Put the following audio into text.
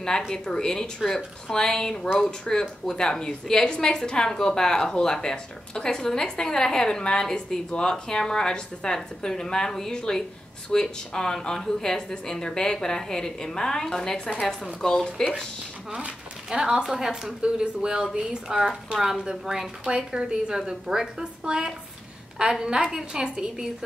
Not get through any trip, plane, road trip, without music. Yeah, it just makes the time go by a whole lot faster. Okay, so the next thing that I have in mind is the vlog camera. I just decided to put it in mine. We usually switch on who has this in their bag, but I had it in mine. Oh, next I have some goldfish. And I also have some food as well. These are from the brand Quaker. These are the breakfast flats. I did not get a chance to eat these.